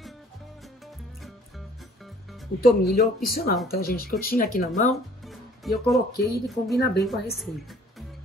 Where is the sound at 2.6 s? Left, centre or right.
Left.